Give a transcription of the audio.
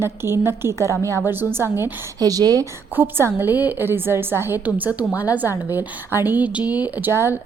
नक्की नक्की करा. मी आवर्जून सांगेन, हे जे खूप चांगले रिझल्ट्स आहेत, तुमचं तुम्हाला जाणवेल. आणि ज्या